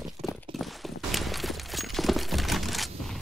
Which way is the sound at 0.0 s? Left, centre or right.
Centre.